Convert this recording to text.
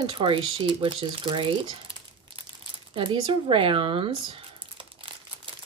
Inventory sheet, which is great. Now these are rounds.